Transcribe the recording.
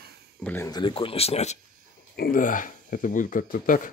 Блин, далеко не снять. Да, это будет как-то так.